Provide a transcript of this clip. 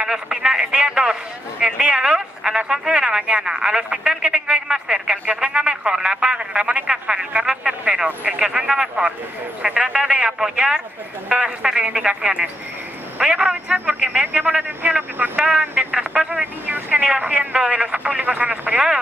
Al hospital, el día 2 a las 11 de la mañana, al hospital que tengáis más cerca, el que os venga mejor, La Paz, el Ramón y Cajal, el Carlos III, el que os venga mejor. Se trata de apoyar todas estas reivindicaciones. Voy a aprovechar porque me llamó la atención lo que contaban del traspaso de niños que han ido haciendo de los públicos a los privados.